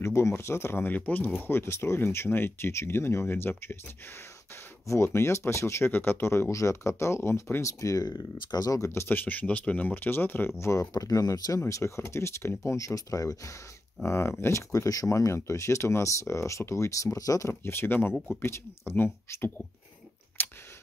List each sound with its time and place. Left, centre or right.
0.0 s speech: left
0.9 s speech: left
1.4 s speech: left
4.8 s speech: left
5.9 s speech: left
6.5 s speech: left
7.8 s speech: left
8.8 s speech: left
9.1 s speech: left
10.6 s speech: left
11.6 s speech: left
14.0 s speech: left
20.4 s a sound: left